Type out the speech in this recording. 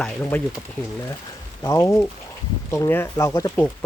ไหลลงไปอยู่กับหินนะ แล้ว ตรงเนี้ยเราก็จะปลูก